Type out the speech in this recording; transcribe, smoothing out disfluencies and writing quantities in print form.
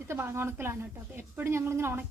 മാങ്ങ ഉണക്കലാണ് കേട്ടോ. അപ്പോൾ എപ്പോഴും ഞങ്ങളിങ്ങനെ ഉണക്കി.